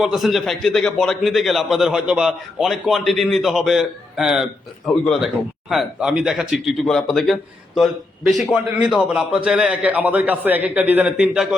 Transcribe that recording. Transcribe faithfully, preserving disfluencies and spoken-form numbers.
করতেছেন যে ফ্যাক্টরি থেকে প্রোডাক্ট নিতে গেলে আপনাদের হয়তো বা অনেক কোয়ান্টিটি নিতে হবে। হ্যাঁ, ওইগুলো দেখো। হ্যাঁ, আমি দেখাচ্ছি একটু একটু করে আপনাদেরকে। তো বেশি কোয়ান্টিটি নিতে হবে না, আপনারা চাইলে এক আমাদের কাছে এক একটা ডিজাইনের তিনটা করে।